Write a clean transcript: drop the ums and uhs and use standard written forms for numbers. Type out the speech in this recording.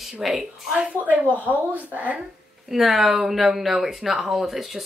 Wait. I thought they were holes then. No, no, no, it's not holes. It's just